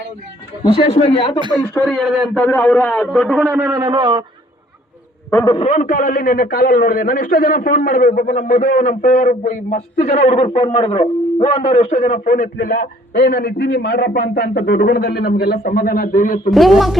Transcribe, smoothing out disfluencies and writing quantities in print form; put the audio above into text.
ವಿಶೇಷವಾಗಿ ಯಾಕಪ್ಪ ಈ ಸ್ಟೋರಿ ಹೇಳಿದೆ ಅಂತಂದ್ರೆ, ಅವರ ದೊಡ್ಡ ಗುಣನ ನಾನು ಒಂದು ಫೋನ್ ಕಾಲಲ್ಲಿ ನಿನ್ನೆ ಕಾಲಲ್ಲಿ ನೋಡಿದೆ. ನಾನು ಎಷ್ಟೋ ಜನ ಫೋನ್ ಮಾಡಿದ್ರು ಪಾಪ, ನಮ್ಮ ಮಧು, ನಮ್ಮ ಫೋರ್, ಮಸ್ತ್ ಜನ ಹುಡುಗರು ಫೋನ್ ಮಾಡಿದ್ರು. ಹ್ಞೂ ಅಂದವ್ರು ಎಷ್ಟೋ ಜನ ಫೋನ್ ಎತ್ತಲಿಲ್ಲ. ಏ ನಾನು ಇದ್ದೀನಿ ಮಾಡ್ರಪ್ಪ ಅಂತ ಅಂತ ದೊಡ್ಡ ಗುಣದಲ್ಲಿ ನಮ್ಗೆಲ್ಲ ಸಮಾಧಾನ ಧೈರ್ಯ ತುಂಬ. ನಿಮ್ಮ.